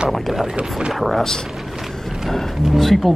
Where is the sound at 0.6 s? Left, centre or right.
Centre.